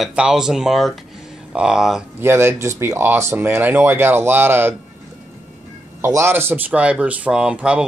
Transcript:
1,000 mark. Yeah, that'd just be awesome, man. I know I got a lot of subscribers from probably.